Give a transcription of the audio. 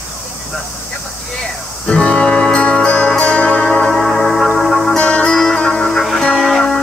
やっぱ綺麗やろ。